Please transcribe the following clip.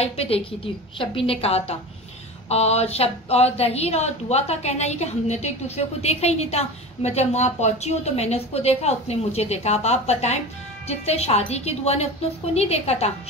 पे देखी थी, शब्बीर ने कहा था। और ज़हीर और दुआ का कहना ये कि हमने तो एक दूसरे को देखा ही नहीं था, मैं जब वहाँ पहुंची हूँ तो मैंने उसको देखा, उसने मुझे देखा। अब आप बताएं, जिससे शादी की दुआ ने उसने उसको नहीं देखा था।